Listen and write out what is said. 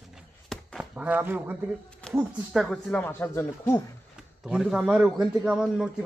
ভাই আমি ওখান থেকে খুব চেষ্টা করছিলাম আসার জন্য, খুব, কিন্তু আমার ওখান থেকে আমার নড়তে।